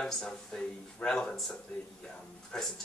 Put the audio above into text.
Terms of the relevance of the presentation.